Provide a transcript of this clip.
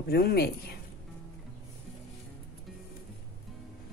Sobre um meia.